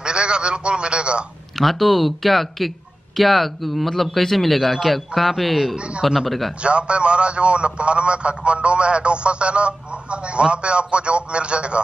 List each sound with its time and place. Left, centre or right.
0.0 s a sound: centre
1.6 s a man's voice: centre
6.6 s a man's voice: right